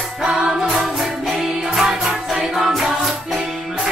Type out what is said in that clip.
Come along with me, on my bark slave on the.